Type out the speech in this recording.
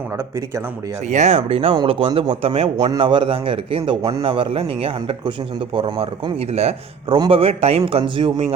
உங்களால் பிரிக்கலாம் முடியாது. ஏன் அப்படின்னா உங்களுக்கு வந்து மொத்தமே 1 ஹவர் தாங்க இருக்குது. இந்த 1 ஹவரில் நீங்கள் 100 கொஷின்ஸ் வந்து போடுற மாதிரி இருக்கும். இதில் ரொம்பவே டைம் கன்சியூமிங்.